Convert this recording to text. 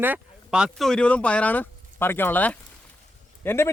10ഉം 20ഉം പയറാണ് പറിക്കാനുള്ളത്. എന്റെ.